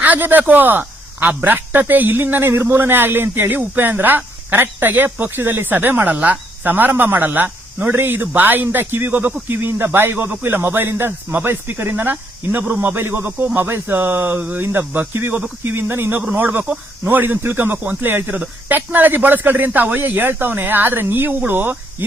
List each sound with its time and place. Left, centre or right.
0.0 s a man's voice: right